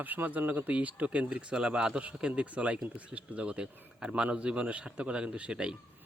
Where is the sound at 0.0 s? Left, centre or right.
Right.